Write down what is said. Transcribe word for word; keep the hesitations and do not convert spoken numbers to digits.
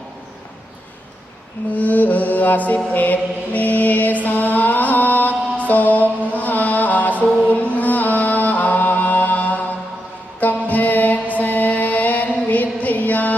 เมื่อสิบเอ็ดเมษาสองห้าศูนย์ห้า กำแพงแสนวิทยา